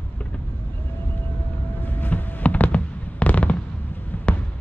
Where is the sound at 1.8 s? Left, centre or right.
Left.